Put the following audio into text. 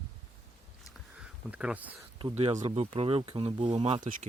От якраз тут, де я зробив прививки, воно було маточки.